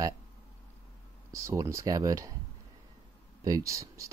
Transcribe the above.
Sword and scabbard, boots.